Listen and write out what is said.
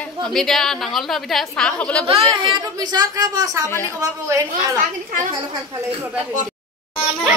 আমি এতিয়া নাঙল ধোৱা পিঠাই চাহ খাবলৈ বহি আছো। সেইটো পিছত খাব, চাহ পানী ক'ব। চাহখিনি খাই।